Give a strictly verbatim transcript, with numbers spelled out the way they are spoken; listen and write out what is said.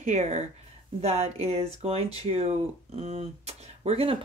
Here that is going to, mm, we're gonna